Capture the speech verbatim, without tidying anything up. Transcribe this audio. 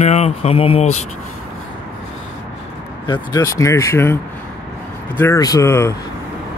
Now I'm almost at the destination, but there's a